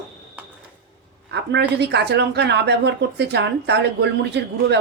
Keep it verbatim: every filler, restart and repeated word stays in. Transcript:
আপনারা যদি কাঁচা লঙ্কা না ব্যবহার করতে চান তাহলে গোলমরিচের গুঁড়ো।